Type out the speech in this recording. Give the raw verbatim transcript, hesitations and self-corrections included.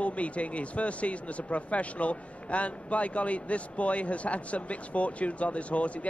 Meeting, his first season as a professional, and by golly, this boy has had some mixed fortunes on this horse. He